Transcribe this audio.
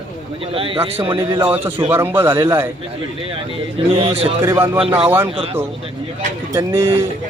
द्राक्ष मनी लिलावाचा शुभारंभ झालेला आहे. मी शेतकरी बांधवांना आवाहन करतो की त्यांनी.